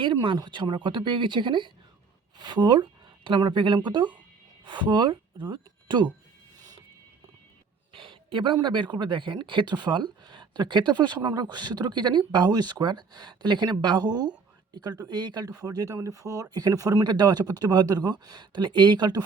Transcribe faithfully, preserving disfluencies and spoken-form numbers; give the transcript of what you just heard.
এর মান হচ্ছে আমরা কত পেয়ে গেছি এখানে? ফোর। তাহলে আমরা পেয়ে গেলাম কত? Four root two. এবার আমরা বের করবো দেখেন ক্ষেত্রফল। তো ক্ষেত্রফল সমান আমরা সূত্র কি জানি? বাহু স্কোয়ার। তাহলে এখানে বাহু equal to A equal to four, যেহেতু আমাদের ফোর, এখানে ফোর মিটার দেওয়া আছে প্রতিটি বাহুর দৈর্ঘ্য, তাহলে এ ইকাল টু।